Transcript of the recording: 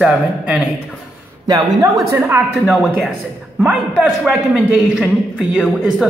7, and 8. Now, we know it's an octanoic acid. My best recommendation for you is to